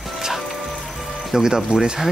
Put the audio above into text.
자, 여기다 물에